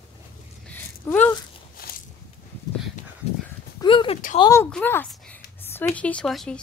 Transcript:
Grew to tall grass. Swishy, swishy.